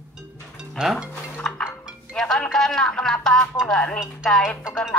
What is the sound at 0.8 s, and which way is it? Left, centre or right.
Speech, centre.